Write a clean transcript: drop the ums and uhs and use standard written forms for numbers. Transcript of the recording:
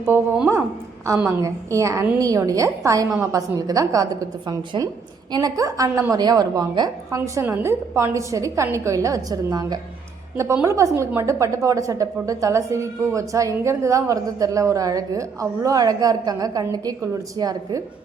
போவோமா? ஆமாங்க, என் அண்ணியோடைய தாய் மாமா பசங்களுக்கு தான் காது குத்து ஃபங்க்ஷன். எனக்கு அண்ணன் முறையாக வருவாங்க. ஃபங்க்ஷன் வந்து பாண்டிச்சேரி கன்னி கோயிலில் வச்சுருந்தாங்க. இந்த பொம்பளை பசங்களுக்கு மட்டும் பட்டு பாவாடை சட்டை போட்டு தலை சீவி பூ வச்சா எங்கேருந்து தான் வருது தெரில ஒரு அழகு. அவ்வளோ அழகாக இருக்காங்க, கண்ணுக்கே குளிர்ச்சியாக இருக்குது.